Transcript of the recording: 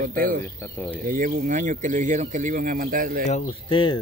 Está todo ya. Ya llevo un año que le dijeron que le iban a mandar. A usted.